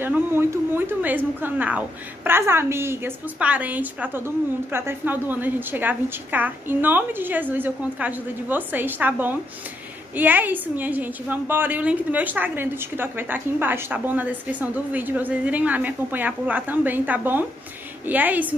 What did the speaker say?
Muito, muito mesmo o canal. Pras amigas, pros parentes, pra todo mundo, pra até final do ano a gente chegar a 20K. Em nome de Jesus, eu conto com a ajuda de vocês, tá bom? E é isso, minha gente, vambora. E o link do meu Instagram e do TikTok vai estar aqui embaixo, tá bom? Na descrição do vídeo, pra vocês irem lá me acompanhar por lá também, tá bom? E é isso.